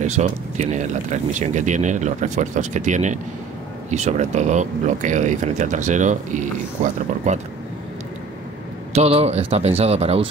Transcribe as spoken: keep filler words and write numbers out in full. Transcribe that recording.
Eso tiene la transmisión que tiene, los refuerzos que tiene y sobre todo bloqueo de diferencial trasero y cuatro por cuatro. Todo está pensado para uso.